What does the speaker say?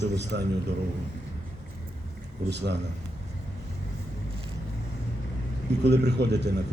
В останню дорогу Руслана. І коли приходите на